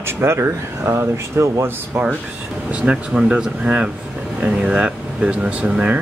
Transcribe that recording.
Much better. There still was sparks. This next one doesn't have any of that business in there.